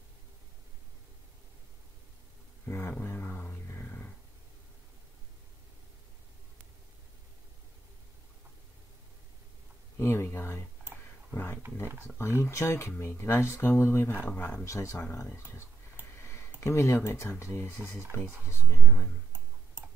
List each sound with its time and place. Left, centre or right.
2.6 s a sound: left
9.9 s speech: left
14.1 s speech: left
14.6 s speech: left
16.2 s a sound: left
16.6 s speech: left